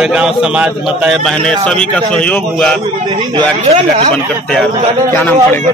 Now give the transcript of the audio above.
गांव समाज, माताएं बहनें सभी का सहयोग हुआ जो आज छठ घाट बनकर तैयार हुआ। क्या नाम पड़ेगा?